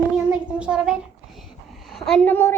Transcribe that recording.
Yanına gittim, sonra ben annem oraya.